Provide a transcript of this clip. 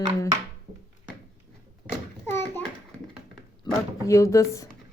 Bak yıldız.